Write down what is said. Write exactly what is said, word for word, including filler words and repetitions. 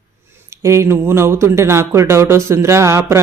ఏ నువ్వు నవ్వుతుంటే నాకు కూడా డౌట్ వస్తుందిరా, ఆపరా.